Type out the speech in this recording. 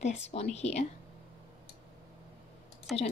This one here. So I don't